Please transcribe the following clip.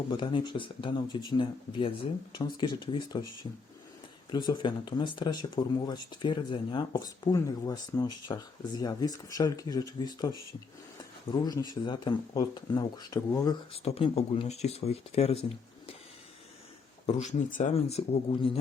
Badanej przez daną dziedzinę wiedzy cząstki rzeczywistości. Filozofia natomiast stara się formułować twierdzenia o wspólnych własnościach zjawisk wszelkiej rzeczywistości. Różni się zatem od nauk szczegółowych stopniem ogólności swoich twierdzeń. Różnica między uogólnieniami.